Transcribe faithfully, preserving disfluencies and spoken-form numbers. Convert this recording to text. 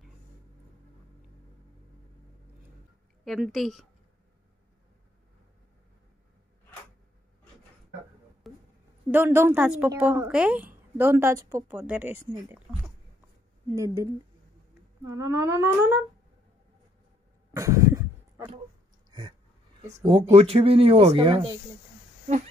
Empty. Don't don't touch Popo, okay? Don't touch Popo. There is needle. Needle. No, no, no, no, no, no, no. वो कुछ भी नहीं हो गया।